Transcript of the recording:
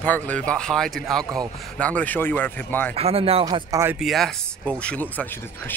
Apparently about hiding alcohol. Now I'm going to show you where I've hid mine. Hannah now has IBS. Well, she looks like she does because